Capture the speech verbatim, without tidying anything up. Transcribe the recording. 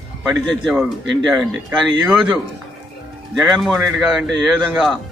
పడి చచ్చేవారు ఎన్టీఆర్ అంటే. కానీ ఈరోజు జగన్మోహన్ రెడ్డి గారు అంటే ఏ విధంగా.